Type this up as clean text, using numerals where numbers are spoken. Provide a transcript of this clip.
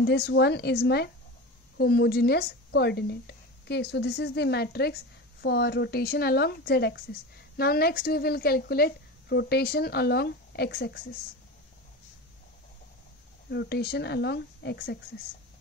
This one is my homogeneous coordinate. Okay, so this is the matrix for rotation along z-axis. Now next we will calculate rotation along x-axis. Rotation along x-axis.